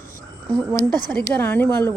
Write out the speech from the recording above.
వంట సరిగ్గా రాని వాళ్ళు.